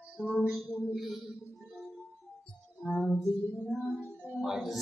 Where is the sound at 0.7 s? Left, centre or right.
Left.